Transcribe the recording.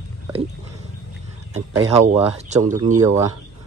Đấy. Anh Tây Hầu trồng được nhiều.